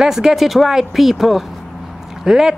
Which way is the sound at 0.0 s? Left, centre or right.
Centre.